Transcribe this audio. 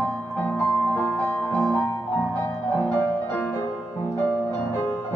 (no speech)